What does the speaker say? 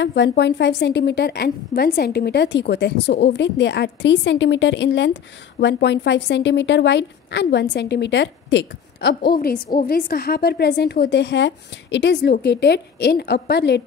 1.5 centimetre and 1 centimetre thick होते हैं। So ovary they are 3 centimetre in length, 1.5 centimetre wide and 1 centimetre thick. अब ovaries कहाँ पर present होते हैं? It is located in upper.